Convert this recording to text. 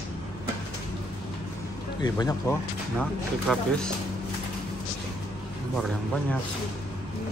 Banyak kok. Nah, kek lapis. Baru yang banyak.